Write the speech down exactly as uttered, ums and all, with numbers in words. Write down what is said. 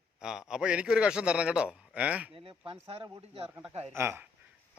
ആ, അപ്പോൾ എനിക്കൊരു കഷ്ണം തരണം കേട്ടോ. ഏ ഇതിൽ പഞ്ചസാര കൂടി ചേർക്കേണ്ട കാര്യം. ആ.